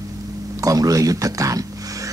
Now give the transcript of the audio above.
กองเรือยุทธการ